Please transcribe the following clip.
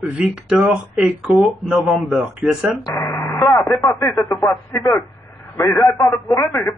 Victor Echo November, QSL. Là, c'est passé cette fois, c'est mieux. Mais j'avais pas de problème, j'ai